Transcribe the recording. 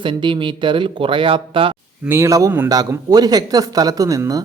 സെന്റിമീറ്ററിൽ കുറയാത്ത നീളവും ഉണ്ടാകും. 1 ഹെക്ടർ സ്ഥലത്ത് നിന്ന്